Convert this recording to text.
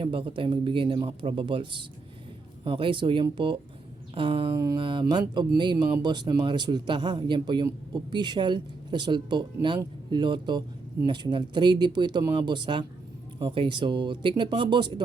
Bago tayo magbigay ng mga probables. Okay, so yan po ang month of May, mga boss, na mga resulta ha. Yan po yung official result po ng Lotto National. 3D po ito, mga boss ha. Okay, so take note, mga boss, ito.